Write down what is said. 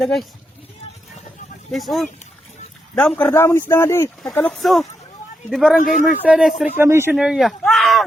Guys. Guys, oh. Damo, karadamo isda ngadi. Nagkalukso. Di Barangay Mercedes Reclamation Area.